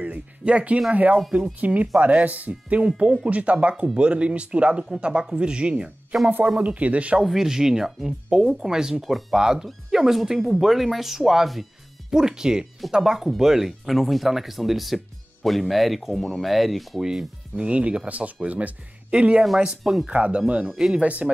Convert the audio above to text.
E aqui, na real, pelo que me parece, tem um pouco de tabaco Burley misturado com tabaco Virgínia, que é uma forma do quê? Deixar o Virgínia um pouco mais encorpado e ao mesmo tempo o Burley mais suave. Por quê? O tabaco Burley, eu não vou entrar na questão dele ser polimérico ou monomérico e ninguém liga pra essas coisas, mas ele é mais pancada, mano. Ele vai ser mais